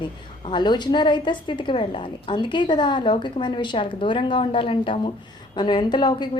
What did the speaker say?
ఆలోచన రహిత స్థితికి వెళ్ళాలి. అందుకే కదా లౌకికమైన విషయాలకు దూరంగా ఉండాలంటాము. మనం ఎంత లౌకిక